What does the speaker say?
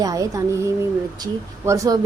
आहेत आणि ही मी मच्छी वर्सोवा.